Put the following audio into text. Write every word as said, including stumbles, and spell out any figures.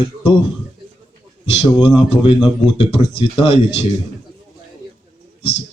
То, що вона повинна бути процвітаючою.